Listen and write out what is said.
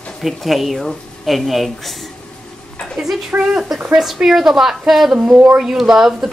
Potato and eggs. Is it true that the crispier the latke, the more you love the